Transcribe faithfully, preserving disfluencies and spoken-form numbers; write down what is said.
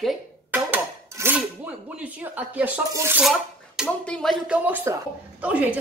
Ok? Então, ó, bonitinho, aqui é só continuar, não tem mais o que eu mostrar. Então, gente,